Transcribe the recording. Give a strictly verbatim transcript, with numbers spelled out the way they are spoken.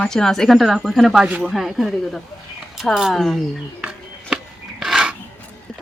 মাছের আঁশ এখানটা রাখো, এখানে বাজবো। হ্যাঁ, এখানে রেখে দাও। হ্যাঁ।